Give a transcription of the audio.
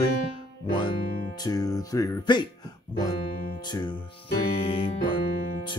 3, 1, 2, 3. Repeat. 1, 2, 3, 1, 2.